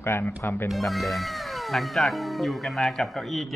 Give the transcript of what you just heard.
การความเป็นดำแดง หลังจากอยู่กันมากับเก้าอี้